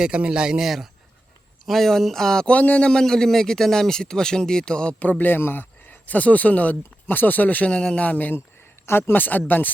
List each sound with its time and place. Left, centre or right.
0.0 s a man's voice: centre; by 9.7 s left